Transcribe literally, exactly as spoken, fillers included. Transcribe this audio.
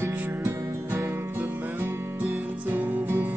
Picture of the mountains over.